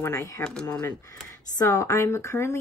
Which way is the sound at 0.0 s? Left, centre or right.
Left.